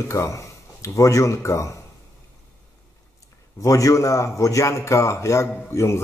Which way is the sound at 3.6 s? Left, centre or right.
Left.